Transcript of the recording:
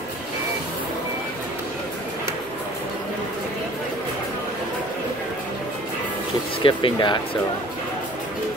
Keep skipping that, so.